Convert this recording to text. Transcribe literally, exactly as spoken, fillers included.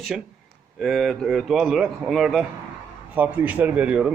İçin e, doğal olarak onlara da farklı işler veriyorum.